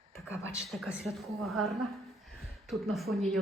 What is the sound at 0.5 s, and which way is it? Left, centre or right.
A man's voice, centre.